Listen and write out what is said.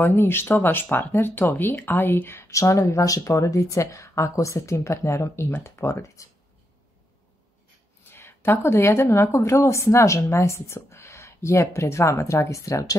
Što vaš partner, to vi, a i članovi vaše porodice ako sa tim partnerom imate porodicu. Tako da jedan onako vrlo snažan mesec je pred vama, dragi strelče.